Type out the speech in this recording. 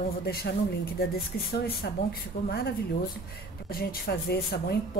Eu vou deixar no link da descrição esse sabão que ficou maravilhoso pra gente fazer sabão em pó.